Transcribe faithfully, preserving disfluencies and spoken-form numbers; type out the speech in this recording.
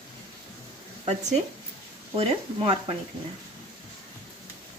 வச்சு ஒரு மார்க் பண்ணிக்கோங்க.